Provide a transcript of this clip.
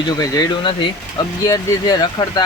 બીજું કંઈ જડ્યું નથી. 11 દી રખડતા.